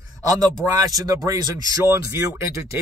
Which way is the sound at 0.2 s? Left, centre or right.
Right.